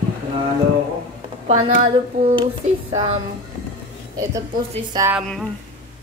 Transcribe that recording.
Panalo ako. Panalo po si Sam. Ito po si Sam.